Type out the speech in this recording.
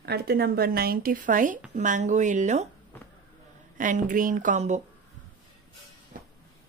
அடுத்து number 95 mango yellow and green combo.